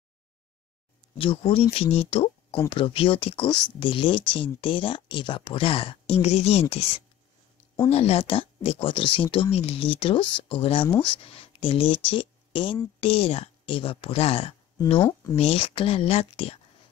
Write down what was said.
Yogur infinito con probióticos de leche entera evaporada. Ingredientes: una lata de 400 mililitros o gramos de leche entera evaporada, no mezcla láctea.